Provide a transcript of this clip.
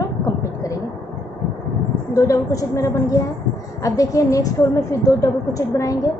Complete करेंगे। 2 double crochet मेरा बन गया है। अब देखिए नेक्स्ट होल में फिर 2 डबल क्रोशेट बनाएंगे।